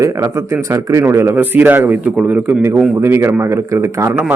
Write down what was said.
ரத்தத்தின் சர்க்கரையினுடைய அளவை சீராக வைத்துக் கொள்வதற்கு மிகவும் உதவிகரமாக இருக்கிறது. காரணம்.